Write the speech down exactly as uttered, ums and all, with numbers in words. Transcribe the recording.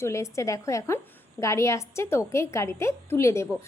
চলে এসছে, দেখো এখন গাড়ি আসছে, তো ওকে গাড়িতে তুলে দেবো।